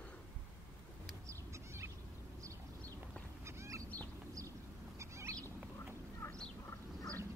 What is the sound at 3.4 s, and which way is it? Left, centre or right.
Goose, right.